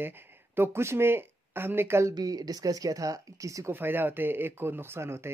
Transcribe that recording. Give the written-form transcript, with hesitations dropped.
तो कुछ में हमने कल भी डिस्कस किया था, किसी को फ़ायदा होता है, एक को नुकसान होता है।